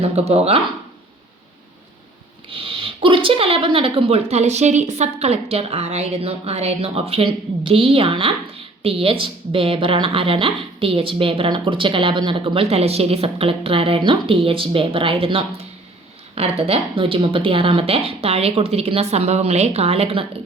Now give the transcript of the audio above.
നമുക്ക് പോകാം. കുറിച്യ കലാപം നടക്കുമ്പോൾ തലശ്ശേരി സബ് കളക്ടർ ആരായിരുന്നു? ഓപ്ഷൻ ഡി ആണ്, TH ബേബറാണ്. ആരാണ്? TH ബേബറാണ്. കുറിച്യ കലാപം നടക്കുമ്പോൾ തലശ്ശേരി സബ് കളക്ടർ ആരായിരുന്നു? TH Baber ആയിരുന്നു. അടുത്തത് 136-ാമത്തെ, താഴെ കൊടുത്തിരിക്കുന്ന സംഭവങ്ങളെ.